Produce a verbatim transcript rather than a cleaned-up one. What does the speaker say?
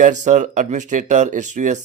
Sir, Administrator, S U S.